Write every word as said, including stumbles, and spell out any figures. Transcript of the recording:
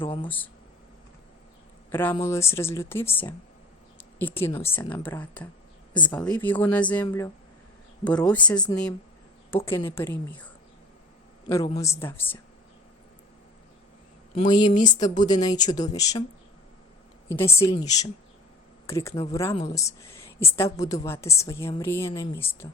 Ромус. Рамулус розлютився і кинувся на брата, звалив його на землю, боровся з ним, поки не переміг. Ромус здався. Моє місто буде найчудовішим і найсильнішим, крикнув Рамулус і став будувати своє мріяне місто.